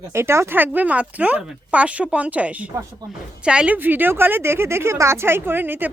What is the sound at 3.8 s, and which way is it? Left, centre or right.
Speech, right.